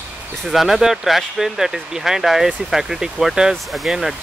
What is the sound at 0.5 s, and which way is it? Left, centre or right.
Speech, centre.